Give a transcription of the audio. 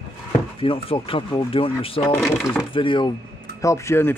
If you don't feel comfortable doing it yourself, hope this video helps you. And if